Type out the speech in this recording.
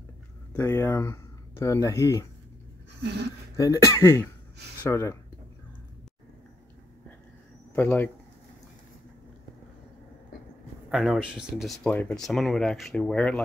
The Nahi. The Nahi soda. But like, I know it's just a display, but someone would actually wear it like.